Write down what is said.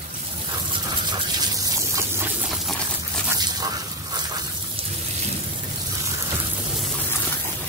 (no speech)